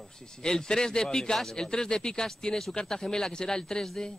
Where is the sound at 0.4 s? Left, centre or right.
Centre.